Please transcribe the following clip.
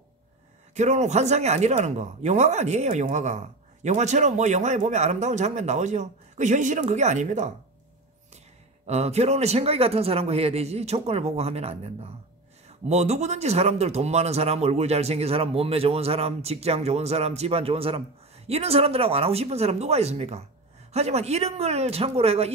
결혼은 환상이 아니라는 거. 영화가 아니에요. 영화가. 영화처럼 뭐 영화에 보면 아름다운 장면 나오죠. 그 현실은 그게 아닙니다. 결혼은 생각이 같은 사람과 해야 되지 조건을 보고 하면 안 된다. 뭐 누구든지 사람들 돈 많은 사람, 얼굴 잘생긴 사람, 몸매 좋은 사람, 직장 좋은 사람, 집안 좋은 사람 이런 사람들하고 안 하고 싶은 사람 누가 있습니까? 하지만 이런 걸 참고로 해가.